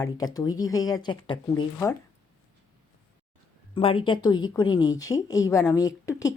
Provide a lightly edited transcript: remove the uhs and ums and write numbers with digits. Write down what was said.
বাড়িটা তৈরি হয়ে গেছে, একটা কুঁড়ে ঘর। বাড়িটা তৈরি করে নিয়েছি। এইবার আমি একটু ঠিক।